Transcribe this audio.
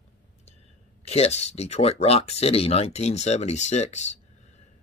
Kiss, Detroit Rock City, 1976.